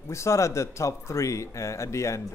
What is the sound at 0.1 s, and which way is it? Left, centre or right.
A man's voice, left.